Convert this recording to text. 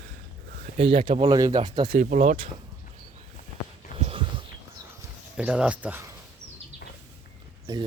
এই যে একটা প্লট, এই রাস্তা, সেই প্লট, এটা রাস্তা। এই যে।